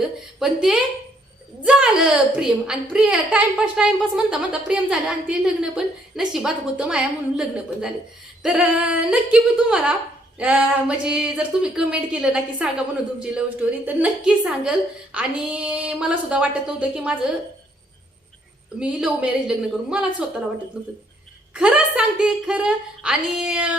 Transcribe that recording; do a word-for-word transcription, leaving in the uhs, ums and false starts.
पण ते झालं प्रेम आणि प्रिय टाइमपास टाइमपास म्हणता म्हणता प्रेम झालं आणि ते लग्न पण नशिबात होतं माया, म्हणून लग्न पण झाले. तर अं, नक्की मी तुम्हाला अं, म्हणजे जर तुम्ही कमेंट केलं ना की सांगा म्हणून तुमची लव्ह स्टोरी, तर नक्की सांगल. आणि मला सुद्धा वाटत नव्हतं की माझं मी लव्ह मॅरेज लग्न करू, मला स्वतःला वाटत नव्हतं, खरंच सांगते खरं. आणि.